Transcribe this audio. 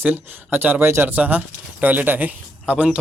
असेल. हा 4x4चा हा टॉयलेट आहे. आपण.